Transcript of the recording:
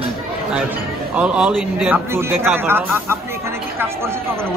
All Indian food they cover. আপনি এখানে কি কাজ করেছেন কখনো?